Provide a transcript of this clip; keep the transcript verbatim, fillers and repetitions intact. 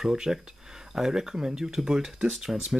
Project, I recommend you to build this transmitter.